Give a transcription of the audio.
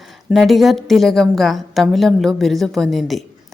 నడిగర్ తిలగంగా తమిళంలో బిరుదు పొందింది.